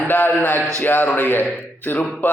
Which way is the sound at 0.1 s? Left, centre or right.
Left.